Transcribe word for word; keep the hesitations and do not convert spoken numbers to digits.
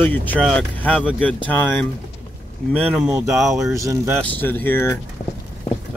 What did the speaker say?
Your truck, have a good time. Minimal dollars invested here.